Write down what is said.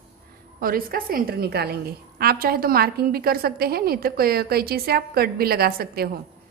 और इसका सेंटर निकालेंगे। आप चाहे तो मार्किंग भी कर सकते हैं, नहीं तो कैंची से आप कट भी लगा सकते हो।